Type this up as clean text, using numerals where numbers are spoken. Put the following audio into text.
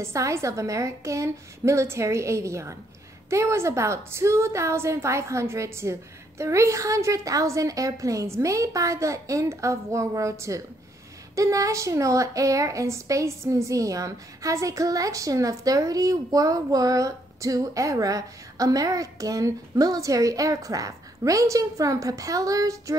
The size of American military aviation. There was about 2,500 to 300,000 airplanes made by the end of World War II. The National Air and Space Museum has a collection of 30 World War II era American military aircraft, ranging from propellers